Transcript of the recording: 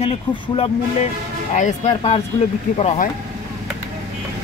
এখানে খুব সুলভ মূল্যে স্পেয়ার পার্টসগুলো বিক্রি করা হয়।